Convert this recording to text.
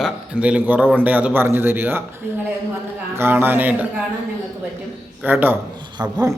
എന്തെങ്കിലും കുറവുണ്ടെങ്കിൽ അത് പറഞ്ഞു തരിക. നിങ്ങളെ ഒന്ന് വന്ന് കാണാനായിട്ട്. കാണാൻ ഞങ്ങൾക്ക് പറ്റും. കേട്ടോ. അപ്പം.